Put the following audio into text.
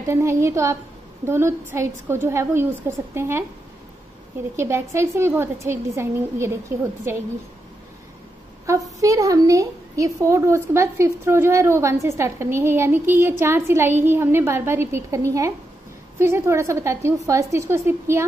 Pattern है ये, तो आप दोनों साइड्स को जो है वो यूज कर सकते हैं। ये देखिए बैक साइड से भी बहुत अच्छी डिजाइनिंग ये देखिए होती जाएगी। अब फिर हमने ये 4 रोज के बाद 5th रो जो है रो 1 से स्टार्ट करनी है, यानी कि ये 4 सिलाई ही हमने बार बार रिपीट करनी है। फिर से थोड़ा सा बताती हूँ। फर्स्ट स्टिच को स्लिप किया।